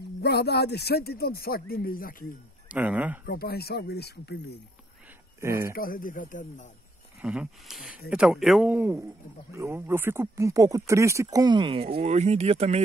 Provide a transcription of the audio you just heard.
Guardava de cento e tantos sacos de milho aqui. É, né? Comprava em Salgueiro esse comprimido. É. Nas casas de veterinário. Uhum. Então, eu fico um pouco triste com... Hoje em dia também.